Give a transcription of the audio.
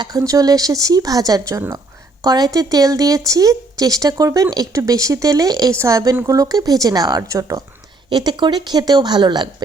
এখন চলে এসেছি ভাজার জন্য। কড়াইতে তেল দিয়েছি। চেষ্টা করবেন একটু বেশি তেলে এই সয়াবিনগুলোকে ভেজে নেওয়ার জন্য, এতে করে খেতেও ভালো লাগবে।